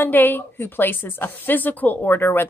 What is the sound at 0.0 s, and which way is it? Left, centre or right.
A woman's voice, left.